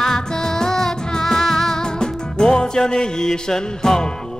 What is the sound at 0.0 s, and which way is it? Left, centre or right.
Music, centre.